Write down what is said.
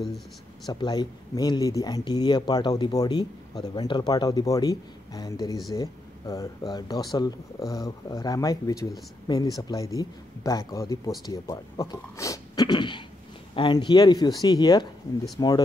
Will supply mainly the anterior part of the body or the ventral part of the body, and there is a dorsal rami which will mainly supply the back or the posterior part. Okay. And here if you see here in this model,